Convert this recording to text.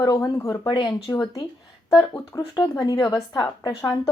रोहन घोरपडे यांची होती, तर उत्कृष्ट ध्वनी व्यवस्था प्रशांत.